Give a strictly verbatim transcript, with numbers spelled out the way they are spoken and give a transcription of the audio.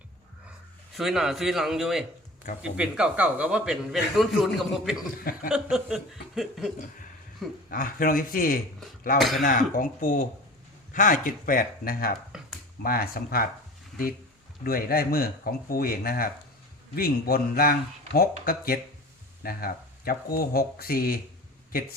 สวยหน้าสวยหลังอยู่เว้ย ครับผม สิเป็นเก้าเก้าก็ว่าเป็นเป็นศูนย์ศูนย์ก็บ่เป็น อ่ะพี่น้อง FC เล่าชนะของปูห้าเจ็ดแปดนะครับ มาสัมผัสดิดด้วยได้มือของปูเองนะครับ วิ่งบนล่างหกกับเจ็ดนะครับ จับคู่หกสี่เจ็ด